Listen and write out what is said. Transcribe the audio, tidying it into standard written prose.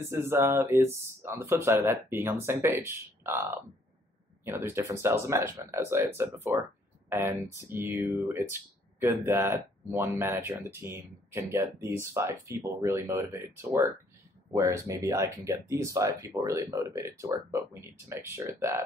Is on the flip side of that, being on the same page. There's different styles of management, as I had said before, and it's good that one manager on the team can get these 5 people really motivated to work, whereas maybe I can get these 5 people really motivated to work, but we need to make sure that